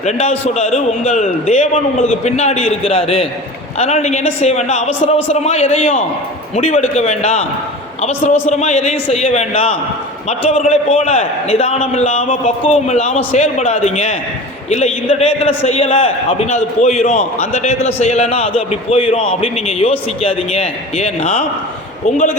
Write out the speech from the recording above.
ரெண்டாவது சொல்றாரு, உங்கள் தேவன் உங்களுக்கு பின்னாடி இருக்கிறாரு. அதனால் நீங்கள் என்ன செய்ய வேண்டாம், அவசர அவசரமாக எதையும் முடிவெடுக்க வேண்டாம், அவசர அவசரமாக எதையும் செய்ய வேண்டாம், மற்றவர்களைப் போல நிதானம் இல்லாமல் பக்குவம் இல்லாமல் செயல்படாதீங்க. இல்லை இந்த டயத்தில் செய்யலை அப்படின்னா அது போயிடும், அந்த டயத்தில் செய்யலைன்னா அது அப்படி போயிடும் அப்படின்னு நீங்கள் யோசிக்காதீங்க. ஏன்னா உங்களுக்கு